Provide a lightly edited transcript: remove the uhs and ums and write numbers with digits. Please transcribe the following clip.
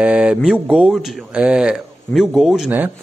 1000 gold, 1000 gold, né?